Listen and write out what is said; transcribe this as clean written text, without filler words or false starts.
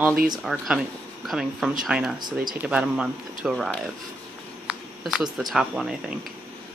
All these are coming from China, so they take about a month to arrive. This was the top one, I think.